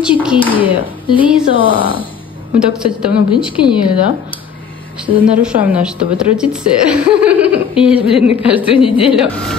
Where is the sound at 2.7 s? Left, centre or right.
Centre.